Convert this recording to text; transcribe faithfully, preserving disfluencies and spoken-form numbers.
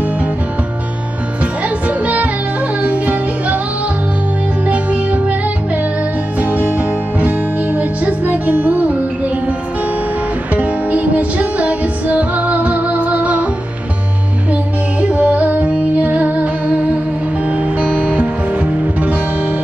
Doesn't matter I'm getting old, it made me reckless. It was just like a movie. It was just like a song when we were young.